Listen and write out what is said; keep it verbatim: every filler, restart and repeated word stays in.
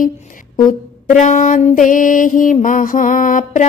పుత్రాన్ దేహి మహాప్రా.